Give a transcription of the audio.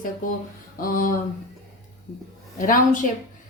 શકો, round shape.